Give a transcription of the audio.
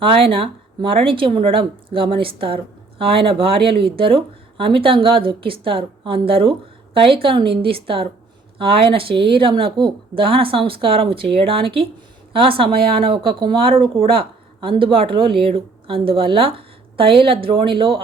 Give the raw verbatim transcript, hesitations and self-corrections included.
ఆయన మరణించి ఉండడం గమనిస్తారు. ఆయన భార్యలు ఇద్దరూ అమితంగా దుఃఖిస్తారు. అందరూ కైకను నిందిస్తారు. ఆయన శరీరమునకు దహన సంస్కారము చేయడానికి ఆ సమయాన ఒక కుమారుడు కూడా అందుబాటులో లేడు. అందువల్ల తైల ద్రోణిలో.